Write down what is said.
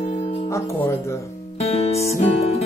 A corda 5.